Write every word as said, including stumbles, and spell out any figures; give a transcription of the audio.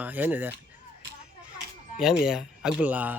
ఏంది ఇది? ఏంది అగ్గుల్లా?